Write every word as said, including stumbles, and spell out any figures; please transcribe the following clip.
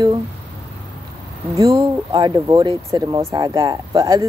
You are devoted to the Most High God. For others